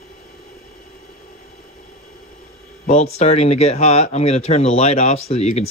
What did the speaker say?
Bolt's starting to get hot. I'm going to turn the light off so that you can